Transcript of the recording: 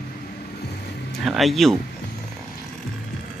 How are you?